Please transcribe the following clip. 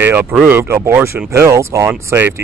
Approved abortion pills on safety.